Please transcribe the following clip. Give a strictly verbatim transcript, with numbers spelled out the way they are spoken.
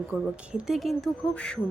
করব। খেতে কিন্তু খুব সুন্দর।